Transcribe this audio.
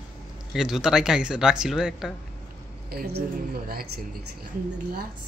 জুতা রাখছিল রে একটা। একজন রাখছেন দেখছিলাম।